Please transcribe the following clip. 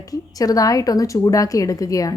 ചെറുതായിട്ടൊന്ന് ചൂടാക്കി എടുക്കുകയാണ്.